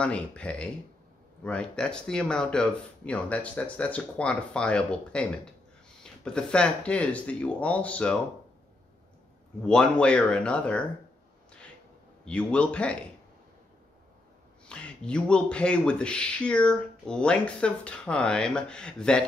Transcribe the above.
Pay, right? That's the amount of, you know, that's a quantifiable payment. But the fact is that you also, one way or another, you will pay. You will pay with the sheer length of time that